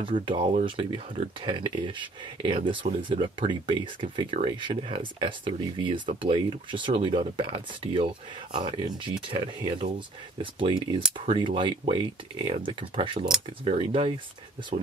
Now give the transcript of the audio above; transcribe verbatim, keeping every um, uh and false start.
hundred dollars, maybe a hundred ten-ish, and this one is in a pretty base configuration. It has S thirty V as the blade, which is certainly not a bad steel, uh, and G ten handles. This blade is pretty lightweight, and the compression lock is very nice. This one